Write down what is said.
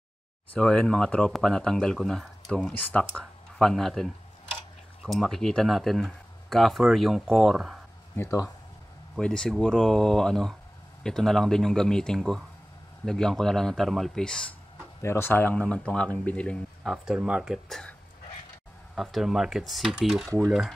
So ayun mga tropa, natanggal ko na itong stock fan natin. Kung makikita natin, copper yung core nito. Pwede siguro ito na lang din yung gamitin ko. Lagyan ko na lang ng thermal paste. Pero sayang naman tong aking biniling aftermarket CPU cooler.